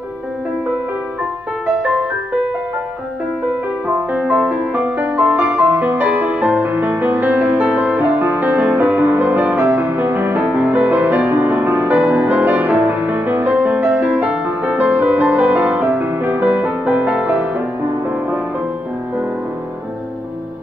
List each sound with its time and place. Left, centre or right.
3.8 s music: right
4.3 s music: centre
4.7 s music: centre